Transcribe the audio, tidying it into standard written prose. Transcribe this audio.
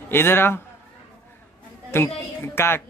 इधर आओ। तुम का।